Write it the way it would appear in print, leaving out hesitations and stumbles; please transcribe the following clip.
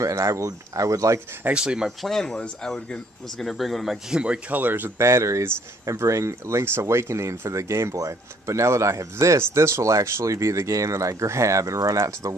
And I would like, actually my plan was I was going to bring one of my Game Boy Colors with batteries and bring Link's Awakening for the Game Boy. But now that I have this, this will actually be the game that I grab and run out to the